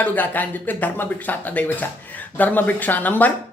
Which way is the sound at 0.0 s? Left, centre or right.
Left.